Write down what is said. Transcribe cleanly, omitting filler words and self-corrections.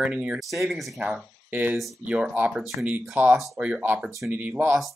Earning in your savings account is your opportunity cost or your opportunity loss.